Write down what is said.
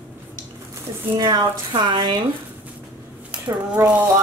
It's now time to roll